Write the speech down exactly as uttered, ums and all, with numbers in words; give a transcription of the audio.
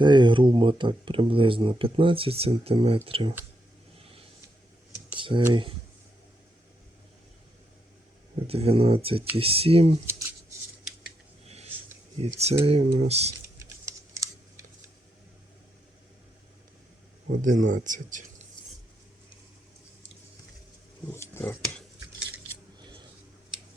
Цей грубо так приблизно п'ятнадцять сантиметрів. Цей дванадцять і сім. І цей у нас одинадцять. Ось так.